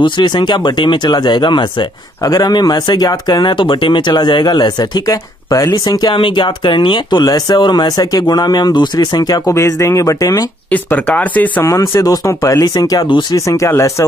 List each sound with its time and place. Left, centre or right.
0.0 s speech: left
2.2 s speech: left
9.5 s speech: left
10.7 s speech: left
11.6 s speech: left
12.3 s speech: left
13.7 s speech: left